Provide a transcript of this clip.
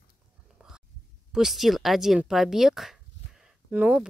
Пустил один побег, но